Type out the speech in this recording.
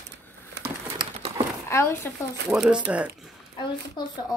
I was supposed to. What is that? I was supposed to.